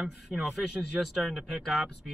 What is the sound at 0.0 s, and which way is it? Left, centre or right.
Speech, centre.